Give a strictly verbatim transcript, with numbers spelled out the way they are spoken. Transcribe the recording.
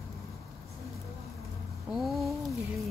Oh, iya.